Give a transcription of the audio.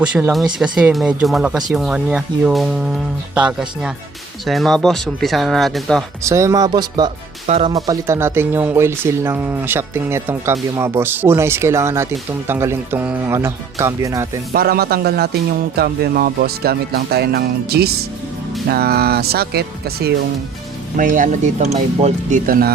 Yung langis kasi medyo malakas yung ano niya, yung tagas niya. So yun mga boss, umpisa na natin to. So yun mga boss, para mapalitan natin yung oil seal ng shafting nitong cambio mga boss. Una is kailangan natin itong tanggalin tong cambio natin. Para matanggal natin yung cambio mga boss, gamit lang tayo ng G's na socket kasi yung may ano dito, may bolt dito na.